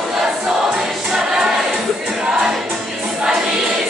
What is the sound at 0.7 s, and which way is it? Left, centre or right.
Choir, centre.